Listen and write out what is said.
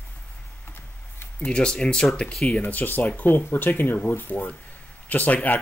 You just insert the key and it's just like, cool, we're taking your word for it. Just like